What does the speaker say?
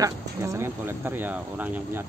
Biasanya kan kolektor ya orang yang punya.